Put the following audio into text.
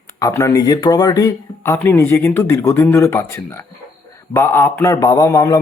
আপনার নিজের প্রপার্টি আপনি নিজে কিন্তু দীর্ঘদিন ধরে পাচ্ছেন না, বা আপনার বাবা মামলা।